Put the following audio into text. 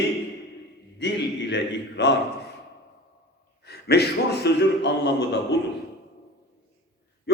Dil ile ikrardır. Meşhur sözün anlamı da budur.